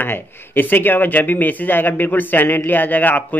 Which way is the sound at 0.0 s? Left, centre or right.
Left.